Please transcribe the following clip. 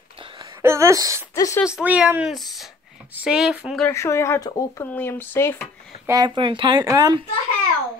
This is Liam's safe. I'm going to show you how to open Liam's safe. If you ever encounter him. The hell?